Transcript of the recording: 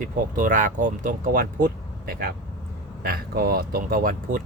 16 ตุลาคมตรงกับวันพุธนะครับ นะก็ตรงกับวันพุธ